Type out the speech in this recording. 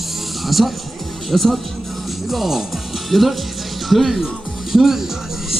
다섯, 여섯, 일곱, 여덟, 둘, 둘.